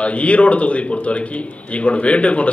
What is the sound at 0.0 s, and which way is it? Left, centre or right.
A man's voice, left.